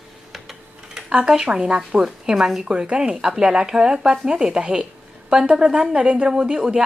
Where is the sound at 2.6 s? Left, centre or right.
Right.